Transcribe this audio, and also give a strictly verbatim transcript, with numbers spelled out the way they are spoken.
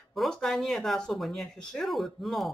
Просто они это особо не афишируют, но